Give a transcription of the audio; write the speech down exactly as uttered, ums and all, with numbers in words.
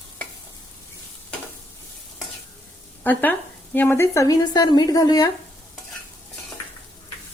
आता यामध्ये चवीनुसार मीठ घालूया.